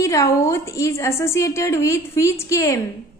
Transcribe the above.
Raut is associated with which game?